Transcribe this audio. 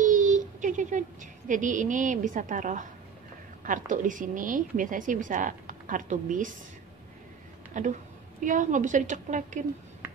Jadi ini bisa taruh kartu di sini. Biasanya sih bisa kartu bis. Aduh, ya nggak bisa diceklekin.